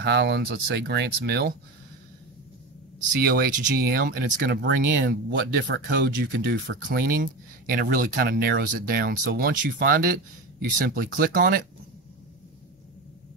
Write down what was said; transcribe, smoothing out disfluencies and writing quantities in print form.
Highlands, let's say Grants Mill, COHGM, and it's going to bring in what different codes you can do for cleaning, and it really kind of narrows it down. So once you find it, you simply click on it.